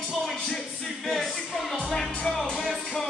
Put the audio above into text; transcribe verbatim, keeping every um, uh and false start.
Blowing gypsy mist. We from the left coast, west coast.